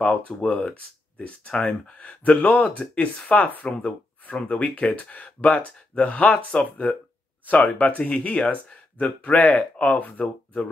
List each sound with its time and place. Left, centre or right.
0.0 s speech: left